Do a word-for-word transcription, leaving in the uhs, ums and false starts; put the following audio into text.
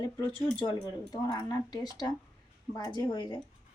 প্রচুর জল বেরোবে, তখন রান্নার টেস্টটা বাজে হয়ে যায়।